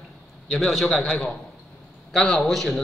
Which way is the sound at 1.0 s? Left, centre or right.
Centre.